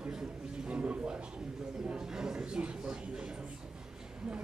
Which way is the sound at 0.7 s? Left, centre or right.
Right.